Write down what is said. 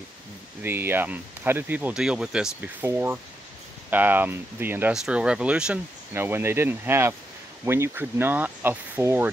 How did people deal with this before the Industrial Revolution? You know, when they didn't have, when you could not afford